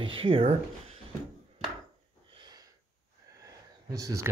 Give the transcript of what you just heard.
Here, this has